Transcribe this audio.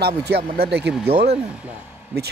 ដាប់វិជ្ជបណ្ឌិតដែលគេបញ្យល់ណា។ វា